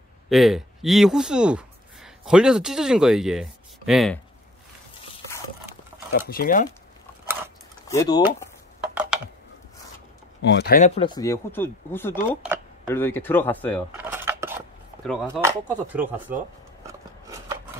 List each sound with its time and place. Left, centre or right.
0.3 s speech: centre
6.1 s speech: left
7.2 s a sound: centre
7.9 s speech: centre
8.8 s a sound: centre
10.4 s speech: left
11.0 s speech: centre
13.9 s cutlery: centre
15.2 s speech: centre
16.8 s a sound: centre